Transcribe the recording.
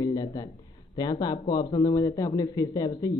मिल जाता है। तो यहाँ से आपको ऑप्शन मिल जाता है अपने फेस ऐप से।